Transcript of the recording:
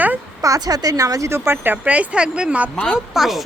5 হাতের নামাজি দোপাট্টা, প্রাইস থাকবে মাত্র 500।